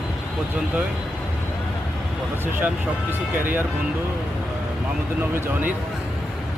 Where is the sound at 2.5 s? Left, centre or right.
Right.